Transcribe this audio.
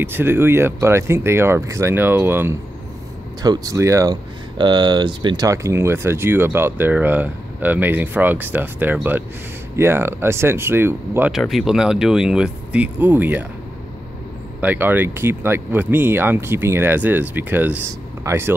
To the Ouya, but I think they are, because I know Totes Liel has been talking with a Jew about their amazing frog stuff there. But yeah, essentially, what are people now doing with the Ouya? Like, are they keep, like with me, I'm keeping it as is because I still